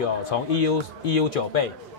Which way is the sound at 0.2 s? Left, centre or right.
Left.